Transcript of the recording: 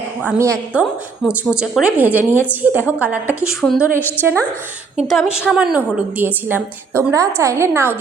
আমি একদম মুচমুচে করে ভেজে নিয়েছি। দেখো কালারটা কি সুন্দর এসছে না, কিন্তু আমি সামান্য হলুদ দিয়েছিলাম, তোমরা চাইলে নাও।